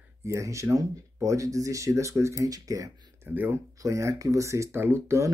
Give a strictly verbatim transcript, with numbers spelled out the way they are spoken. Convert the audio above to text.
E a gente não pode desistir das coisas que a gente quer, entendeu? Sonhar que você está lutando.